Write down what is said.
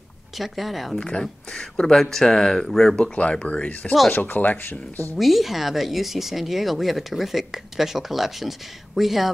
Check that out. Okay. What about rare book libraries, special collections? We have at UC San Diego, we have a terrific special collections. We have